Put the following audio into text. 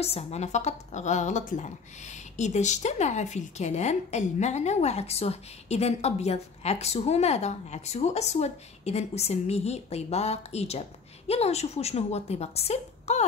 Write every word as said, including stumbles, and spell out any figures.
السهم، أنا فقط غلطت لهنا. إذا اجتمع في الكلام المعنى وعكسه، إذا أبيض عكسه ماذا؟ عكسه أسود، إذا أسميه طباق إيجاب. يلا نشوفوا شنو هو الطباق السلب. قال.